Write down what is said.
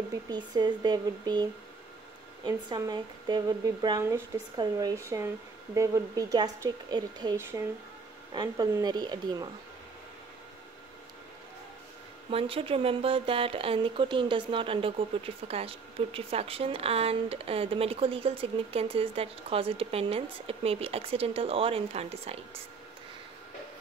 Be pieces, there would be in stomach, there would be brownish discoloration, there would be gastric irritation and pulmonary edema. One should remember that nicotine does not undergo putrefaction, and the medico-legal significance is that it causes dependence. It may be accidental or infanticides.